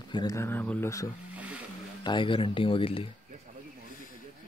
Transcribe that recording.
फिरताना बोललो असं टायगर हंटिंग बघितली.